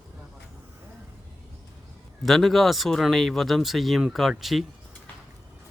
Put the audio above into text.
தனுகாசூரனை வதம் செய்யும் காட்சி.